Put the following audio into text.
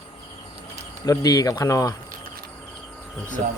รสดีกับคนอร์ สุด